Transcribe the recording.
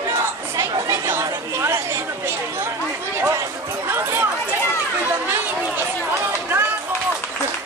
Sai come